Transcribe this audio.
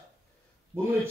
Bunun